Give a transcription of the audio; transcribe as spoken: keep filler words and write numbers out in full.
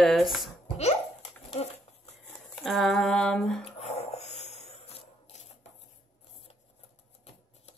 This. Um.